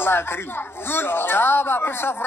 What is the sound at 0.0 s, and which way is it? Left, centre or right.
Speech, left.